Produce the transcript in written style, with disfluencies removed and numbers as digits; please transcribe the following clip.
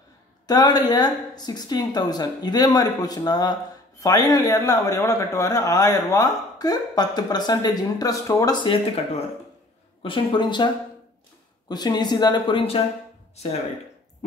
Third year 16,000. இதே மாதிரி போச்சுன்னா ஃபைனல் இயரில் அவர் எவ்வளோ கட்டுவார்? 1000 ரூபாய்க்கு 10% இன்ட்ரெஸ்டோட சேர்த்து கட்டுவார். கொஷின் புரிஞ்சா? கொஷின் ஈஸி தானே, புரிஞ்சா? சரி, ரைட்.